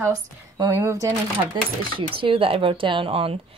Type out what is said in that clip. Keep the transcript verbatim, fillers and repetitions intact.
House. When we moved in, we had this issue too that I wrote down on.